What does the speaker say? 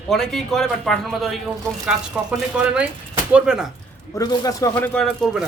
অনেকেই করে, বাট পাঠান বাজার ওইরকম কাজ কখনোই করে নাই, করবে না। ওরকম কাজ কখনোই করে না, করবে না।